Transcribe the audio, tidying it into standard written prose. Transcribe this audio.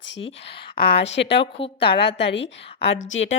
আর সেটাও খুব তাড়াতাড়ি। আর যেটা